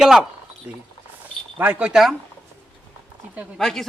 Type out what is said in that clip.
গেলাম। দেখি। ভাই কইতাম ভাই কিছু।